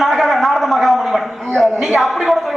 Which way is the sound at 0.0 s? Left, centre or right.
Centre.